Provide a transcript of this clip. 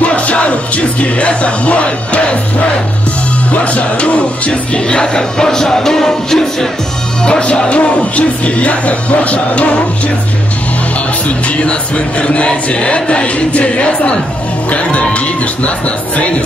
Гоша Рубчинский, это мой best friend. Гоша Рубчинский, я как Гоша Рубчинский. Гоша Рубчинский, я как Гоша Рубчинский. Обсуди нас в интернете, это интересно. Когда видишь нас на сцене.